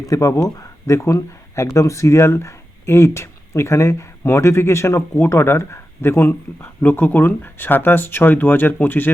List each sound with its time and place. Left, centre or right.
0.0 s speech: left